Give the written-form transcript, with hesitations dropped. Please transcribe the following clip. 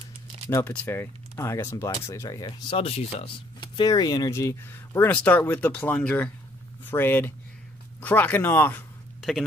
Nope, it's fairy. Oh, I got some black sleeves right here. So I'll just use those. Fairy energy. We're going to start with the plunger. Fred. Croconaw. Taking